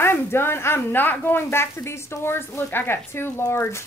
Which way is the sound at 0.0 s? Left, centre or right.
Left.